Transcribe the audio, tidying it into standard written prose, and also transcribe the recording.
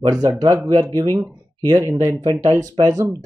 What is the drug we are giving here in the infantile spasm?